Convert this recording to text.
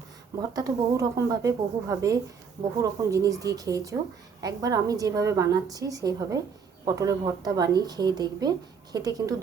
ভর্তা তো বহু রকমভাবে, বহুভাবে, বহু রকম জিনিস দিয়ে খেয়েছো। একবার আমি যেভাবে বানাচ্ছি সেইভাবে পটলের ভর্তা বানিয়ে খেয়ে দেখবে, খেতে কিন্তু।